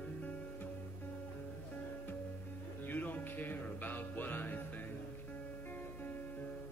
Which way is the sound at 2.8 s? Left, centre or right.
Left.